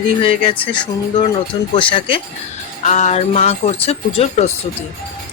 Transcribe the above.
হয়ে গেছে সুন্দর নতুন পোশাকে, আর মা করছে পুজোর প্রস্তুতি।